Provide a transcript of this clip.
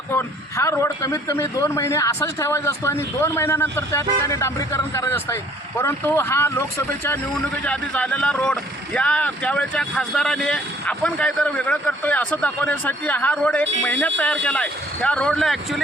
कोण हा रोड कमीत कमी 2 महिने असाच ठेवायचा असतो आणि 2 महिन्यानंतर त्या ठिकाणी डांबरीकरण करायचं असतं. परंतु हा लोकसभेच्या निवडणुकीच्या आधी झालेला रोड या त्यावेळच्या खासदाराने आपण काहीतरी वेगळं करतोय असं दाखवण्यासाठी हा रोड एक महिन्यात तयार केला आहे. त्या रोडला ॲक्च्युली.